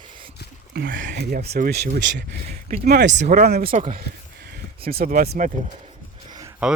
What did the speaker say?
Я все вище, вище піднімаюсь, гора невисока, 720 метрів. Але